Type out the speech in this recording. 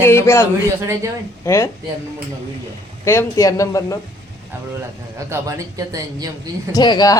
એ પેલા વિડીયો ચડાઈ દેવાય ને. હે? 13 નંબરનો વિડીયો. કેમ 13 નંબર નો? આપણે ઓલા હકાભા નથી કહેતા એની જેમ કહીએ. ઠેક, હા.